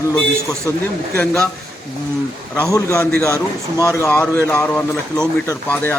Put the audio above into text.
తీసుకొస్తుంది. ముఖ్యంగా రాహుల్ గాంధీ గారు సుమారుగా 6,600 కిలోమీటర్ పాదయాత్ర.